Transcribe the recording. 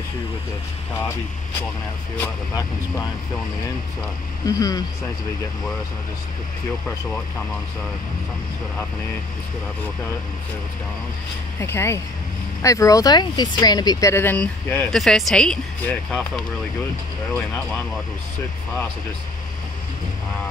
Issue with the carby clogging out fuel at the back and spraying, filling me in, so it seems to be getting worse, and the fuel pressure light come on, so something's got to happen here. Just got to have a look at it and see what's going on. Okay. Overall though, this ran a bit better than the first heat. Yeah, car felt really good early in that one, like it was super fast. It just